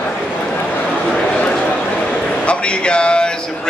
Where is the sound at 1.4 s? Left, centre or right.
Left.